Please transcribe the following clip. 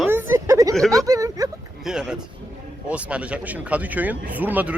Evet. Haberim yok. Evet. O ısmarlayacakmış. Şimdi Kadıköy'ün zurna dürüm.